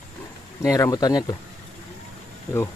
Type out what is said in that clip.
Nih rambutannya tuh. Tuh.